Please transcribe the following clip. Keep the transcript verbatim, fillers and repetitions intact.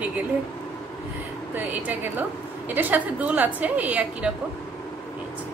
গেলে। তো এটা গেল, এটার সাথে দুল আছে এই একই রকম।